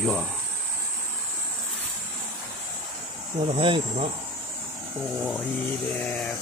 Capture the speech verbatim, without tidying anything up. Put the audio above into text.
は。まだ早いかな。おー、いいね。